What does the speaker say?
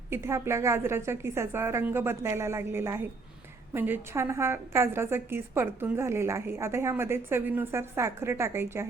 इथे आपल्या गाजराच्या किसाचा रंग बदलायला लागलेला आहे, म्हणजे छान हा गाजराचा किस परतून झालेला आहे. आता ह्यामध्ये चवीनुसार साखर टाकायची आहे.